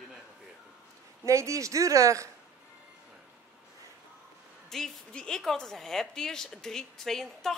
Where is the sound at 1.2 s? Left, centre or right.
Right.